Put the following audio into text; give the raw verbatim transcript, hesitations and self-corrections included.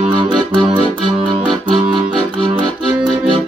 (no speech)